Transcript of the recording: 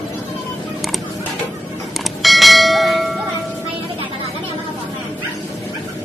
เมื่อวานไปจ่ายตลาดแล้วไม่เอามาเอาของมา